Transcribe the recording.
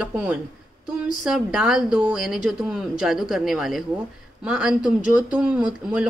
तुम सब डाल दो, यानी जो तुम जादू करने वाले हो, मा अंतुम जो तुम।